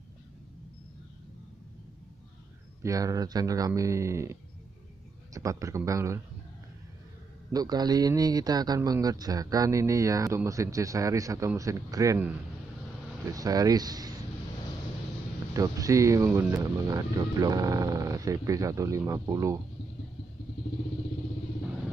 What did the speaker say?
Biar channel kami cepat berkembang lur. Untuk kali ini kita akan mengerjakan ini ya, untuk mesin C series atau mesin Grand C series adopsi menggunakan mengadop blok CB150.